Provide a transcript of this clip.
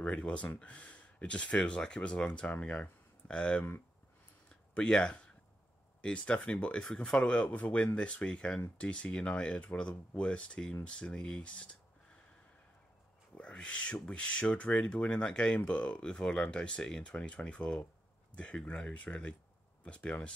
It really wasn't. It just feels like it was a long time ago. But yeah, it's definitely, but if we can follow it up with a win this weekend, DC United, one of the worst teams in the East. We should really be winning that game, but with Orlando City in 2024, who knows, really? Let's be honest.